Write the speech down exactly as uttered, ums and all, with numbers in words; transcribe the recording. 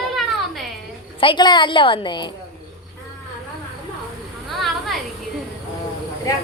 സൈക്കിളല്ല വന്നേ. നടന്നായിരിക്കും.